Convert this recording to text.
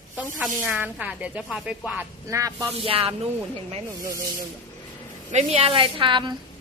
ต้องทำงานค่ะ เดี๋ยวจะพาไปกวาดหน้าป้อมยามนู่นเห็นไหมหนุ่นนู่นนู่นนู่น ไม่มีอะไรทำ